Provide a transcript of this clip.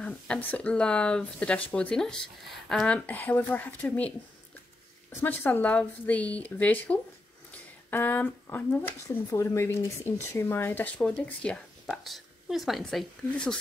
Absolutely love the dashboards in it. However, I have to admit, as much as I love the vertical, I'm really looking forward to moving this into my dashboard next year, but we'll just wait and see, because this will